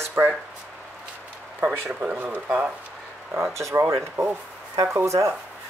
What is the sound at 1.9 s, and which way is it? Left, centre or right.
Speech, right.